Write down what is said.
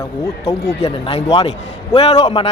ကို3ဂိုးပြတ်နဲ့နိုင်သွားတယ်။ပွဲကတော့အမှန်